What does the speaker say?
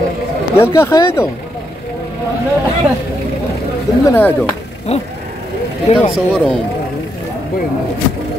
ديالك أخي هادو؟ من هادو؟ كنصورهم.